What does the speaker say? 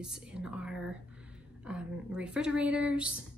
In our refrigerators.